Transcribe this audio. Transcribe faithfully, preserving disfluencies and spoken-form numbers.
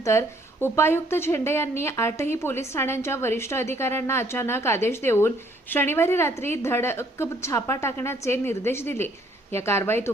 तर उपायुक्त झेंडे यांनी आठही पोलीस ठाण्यांच्या वरिष्ठ अधिकाऱ्यांना अचानक आदेश देऊन शनिवारी रात्री धडक छापा टाकण्याचे निर्देश दिले. या कारवाईत.